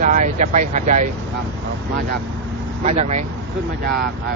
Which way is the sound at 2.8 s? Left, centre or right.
Right.